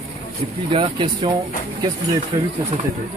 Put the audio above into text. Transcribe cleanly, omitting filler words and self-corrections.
Et puis dernière question, qu'est-ce que vous avez prévu pour cet été?